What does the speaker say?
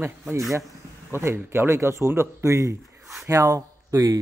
Này, bác nhìn nhé, có thể kéo lên kéo xuống được tùy theo tùy.